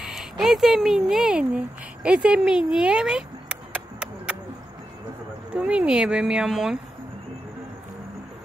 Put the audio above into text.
Ese es mi nene. Ese es mi nieve. Tú mi nieve, mi amor.